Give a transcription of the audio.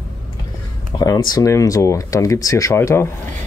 Auch ernst zu nehmen. So, dann gibt es hier Schalter.